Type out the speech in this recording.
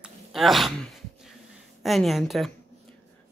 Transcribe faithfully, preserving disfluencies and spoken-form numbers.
Ah. E niente.